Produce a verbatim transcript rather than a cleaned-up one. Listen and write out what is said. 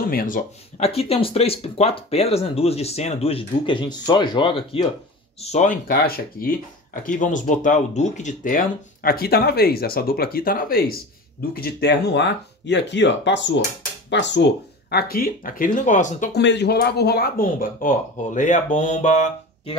Ou menos, ó. Aqui temos três, quatro pedras, né? Duas de sena, duas de duque. A gente só joga aqui, ó. Só encaixa aqui. Aqui vamos botar o duque de terno. Aqui tá na vez, essa dupla aqui tá na vez. Duque de terno lá. E aqui, ó, passou. Passou. Aqui, aquele negócio. Não tô com medo de rolar, vou rolar a bomba. Ó, rolei a bomba. O que